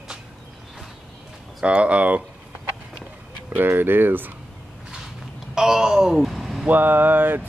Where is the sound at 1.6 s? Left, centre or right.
Right.